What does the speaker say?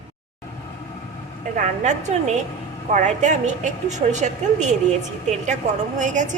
রান্নার জন্যে কড়াইতে আমি একটু সরিষার তেল দিয়ে দিয়েছি। তেলটা গরম হয়ে গেছে।